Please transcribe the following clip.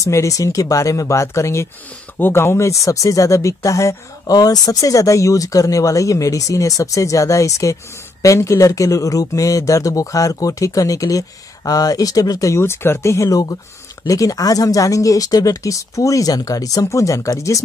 Medicine के बारे में बात करेंगे। वो गांव में सबसे ज़्यादा बिकता है और सबसे ज़्यादा यूज करने वाला ये मेडिसिन है। सबसे ज़्यादा इसके पेन किलर के रूप में दर्द बुखार को ठीक करने के लिए इस टेबलेट का यूज करते हैं लोग। लेकिन आज हम जानेंगे इस टेबलेट की पूरी जानकारी, संपूर्ण जानकारी, जिसमें।